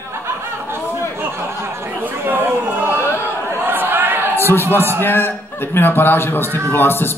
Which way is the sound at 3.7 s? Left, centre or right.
Right.